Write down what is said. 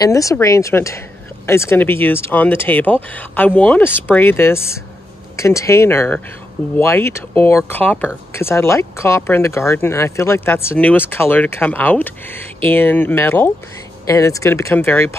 And this arrangement is going to be used on the table. I want to spray this container white or copper because I like copper in the garden and I feel like that's the newest color to come out in metal, and it's going to become very